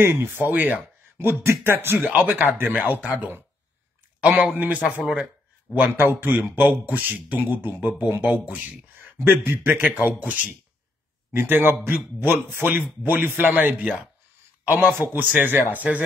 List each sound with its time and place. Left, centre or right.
0.0 s a man's voice: right
1.1 s a man's voice: right
2.0 s a man's voice: right
4.6 s speech: right
5.0 s speech: centre
5.8 s a man's voice: right